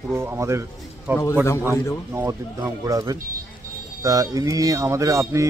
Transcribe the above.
পুরো আমাদের সব নবদ্বীপ ধাম ঘোরাবেন। তা ইনি আমাদের, আপনি